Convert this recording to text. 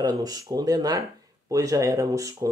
nos condenar, pois já éramos